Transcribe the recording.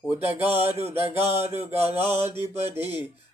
ഉദഗാരുദഗാരു ഗദാധിപതി.